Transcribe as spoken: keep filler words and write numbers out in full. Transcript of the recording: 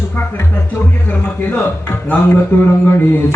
सुखाकरता चौर्य कर्म केलं. रांगतो रंगणी.